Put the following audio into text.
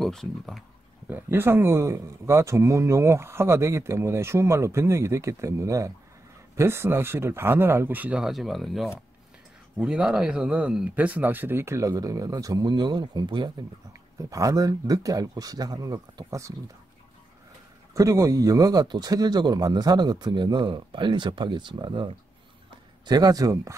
없습니다. 일상어가 전문 용어화가 되기 때문에 쉬운 말로 변형이 됐기 때문에 배스 낚시를 반을 알고 시작하지만은요, 우리나라에서는 배스 낚시를 익히려 그러면은 전문 용어를 공부해야 됩니다. 반을 늦게 알고 시작하는 것과 똑같습니다. 그리고 이 영어가 또 체질적으로 맞는 사람 같으면은 빨리 접하겠지만은 제가 지금